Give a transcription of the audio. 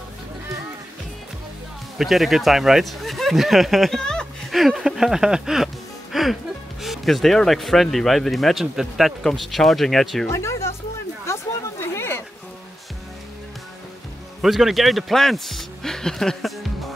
But you had a good time, right? Because they are like friendly, right? But imagine that that comes charging at you. I know, that's why I'm under here. Who's gonna carry the plants?